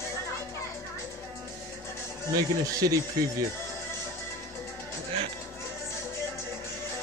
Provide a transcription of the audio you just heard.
Making a shitty preview.